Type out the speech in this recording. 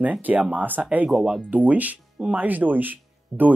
né, que é a massa, é igual a 2 mais 2. 2